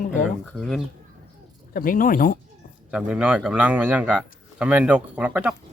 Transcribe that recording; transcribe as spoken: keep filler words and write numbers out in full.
เออคืน จับเล็กน้อยเนาะ จำเล็กน้อยกำลังมันยังกะกำแม่นดกกำลังก็จอก